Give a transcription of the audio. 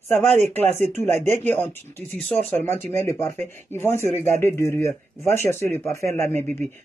Ça va reclasser tout là. Dès que tu sors seulement, tu mets le parfum, ils vont se regarder derrière. Va chercher le parfum là, mes bébés.